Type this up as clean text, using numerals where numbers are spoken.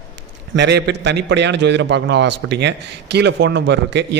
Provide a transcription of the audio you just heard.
நிறைய பேர் தனிப்படையான ஜோதிடம் பார்க்கணும் ஆசைப்பட்டீங்க. கீழே ஃபோன் நம்பர் இருக்குது.